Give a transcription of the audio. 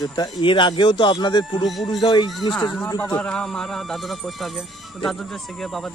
তা এর আগেও তো আপনাদের পূর্বপুরুষরাও এই জিনিসটার সাথে যুক্ত। বাবারা, মারা, দাদুরা করতে আগে, দাদুদের থেকে বাবা।